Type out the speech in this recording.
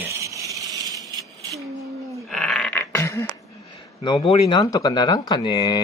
上りなんとかならんかね。